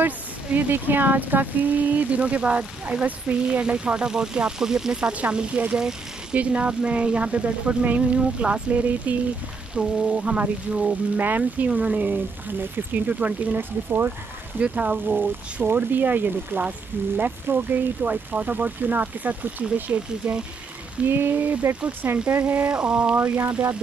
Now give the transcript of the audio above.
ये देखें, आज काफ़ी दिनों के बाद I was free and I thought about कि आपको भी अपने साथ शामिल किया जाए। ये जनाब मैं यहाँ पे ब्रेडफोर्ड में आई हुई हूँ, क्लास ले रही थी, तो हमारी जो मैम थी उन्होंने हमें 15 to 20 minutes before जो था वो छोड़ दिया, यानी क्लास लेफ़्ट हो गई। तो I thought about क्यों ना आपके साथ कुछ चीज़ें शेयर की जाएँ। ये ब्रेडफोर्ड सेंटर है और यहाँ पे आप।